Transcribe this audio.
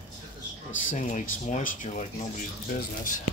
This thing leaks moisture like nobody's business.